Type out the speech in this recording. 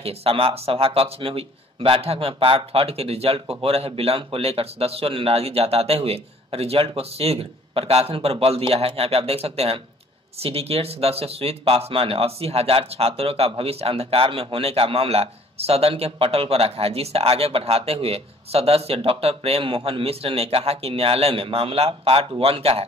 के सभा कक्ष में हुई। बैठक में पार्ट थर्ड के रिजल्ट को हो रहे विलंब को लेकर सदस्यों ने नाराजगी जताते हुए रिजल्ट को शीघ्र प्रकाशन पर बल दिया है। यहाँ पे आप देख सकते हैं, सिंडिकेट सदस्य सुजीत पासवान ने 80,000 छात्रों का भविष्य अंधकार में होने का मामला सदन के पटल पर रखा है, जिसे आगे बढ़ाते हुए सदस्य डॉक्टर प्रेम मोहन मिश्र ने कहा कि न्यायालय में मामला पार्ट 1 का है।